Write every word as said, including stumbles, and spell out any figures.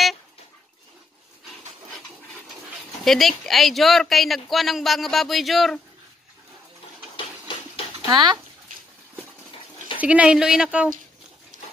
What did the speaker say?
Dedik, ay Jor, kay nagkuha ng mga baboy, Jor. Ha? Sige na, hinluin na ka.